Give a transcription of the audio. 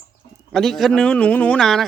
อันนี้คือหนูนานะ